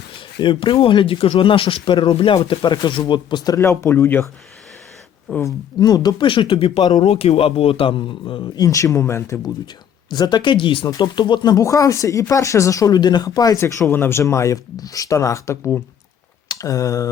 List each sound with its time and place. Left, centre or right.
0.3 s speech: left
3.6 s speech: left
5.3 s speech: left
5.8 s speech: left
6.2 s speech: left
8.6 s speech: left
10.1 s speech: left
11.5 s speech: left
13.6 s speech: left